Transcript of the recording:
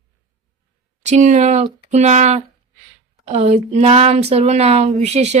चिन्ह, खुणा, नाम, सर्वनाम, विशेषण.